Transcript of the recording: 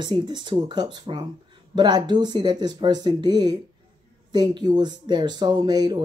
Received this Two of Cups from. But I do see that this person did think you was their soulmate or